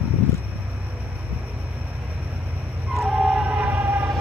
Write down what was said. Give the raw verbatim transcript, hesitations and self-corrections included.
(no speech)